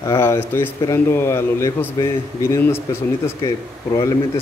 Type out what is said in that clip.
Estoy esperando a lo lejos, vienen unas personitas que probablemente